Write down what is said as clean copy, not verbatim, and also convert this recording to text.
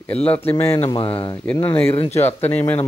எல்லாத்துலேயுமே நம்ம என்னென்ன இருந்துச்சோ அத்தனையுமே நம்ம.